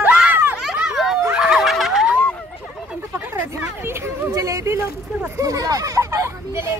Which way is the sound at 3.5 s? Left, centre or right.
Right.